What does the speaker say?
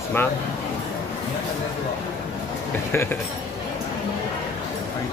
吗？